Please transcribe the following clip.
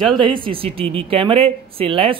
जल्द ही सीसीटीवी कैमरे से लैस।